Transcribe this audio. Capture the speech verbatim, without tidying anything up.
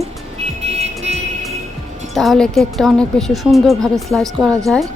তাহলে কেকটা অনেক বেশি সুন্দরভাবে স্লাইস করা যায়।